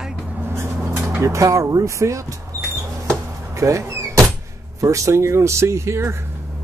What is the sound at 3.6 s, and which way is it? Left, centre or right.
Speech, right.